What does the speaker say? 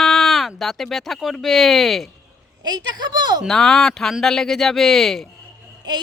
দাঁতে ব্যথা করবে। এইটা খাবো? না, ঠান্ডা লেগে যাবে।